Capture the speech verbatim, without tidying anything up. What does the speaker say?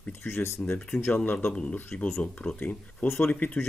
Bitki hücresinde, bütün canlılarda bulunur. Ribozom protein. Fosfolipid hücre